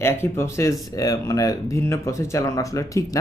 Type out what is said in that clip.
একই প্রসেস মানে ভিন্ন প্রসেস চালানো আসলে ঠিক না।